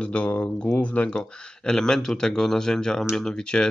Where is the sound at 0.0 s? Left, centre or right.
Left.